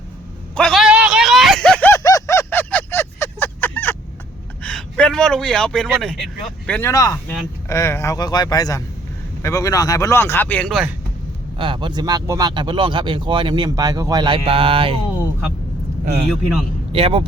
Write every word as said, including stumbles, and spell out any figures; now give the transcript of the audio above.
ค่อยๆออกค่อยๆ เป็นบ่ลูกพี่เอาเป็นบ่นี่ เป็นอยู่เนาะ แม่น เออเอาค่อยๆไปสั่นไปเบิ่งพี่น้องให้เพิ่นลองขับเองด้วยเออเพิ่นสิมักบ่มักให้เพิ่นลองขับเองค่อยนิ่มๆไปค่อยๆไหลไป โอ้ครับดีอยู่พี่น้อง แอร์บ่